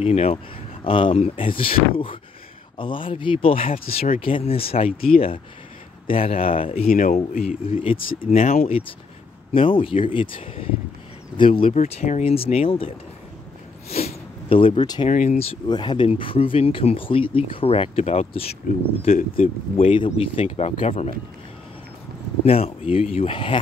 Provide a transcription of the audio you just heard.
And so a lot of people have to start getting this idea that, you know, the libertarians nailed it. The libertarians have been proven completely correct about the way that we think about government. No, you have